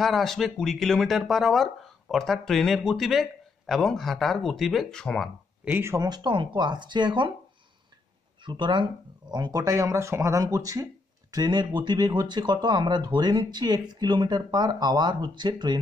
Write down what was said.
আসবে 20 kilometre per hour, অর্থাৎ ট্রেনের গতিবেগ এবং হাঁটার গতিবেগ সমান। এই সমস্ত অঙ্ক আসছে এখন, সুতরাং অঙ্কটাই আমরা সমাধান করছি। ট্রেনের গতিবেগ হচ্ছে কত? আমরা ধরে নিচ্ছি x kilometre per hour হচ্ছে ট্রেন।